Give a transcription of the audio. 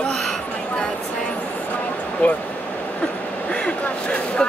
Oh my God, sayang. What? Ke.